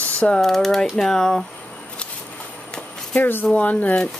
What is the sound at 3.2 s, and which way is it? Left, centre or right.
Speech, left.